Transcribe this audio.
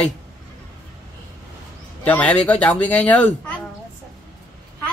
Cho mẹ đi có chồng đi nghe Như.